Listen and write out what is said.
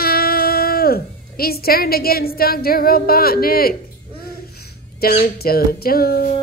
He's turned against Dr. Robotnik. Dun, dun, dun.